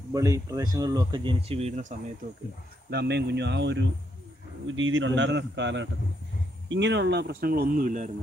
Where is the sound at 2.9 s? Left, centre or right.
Right.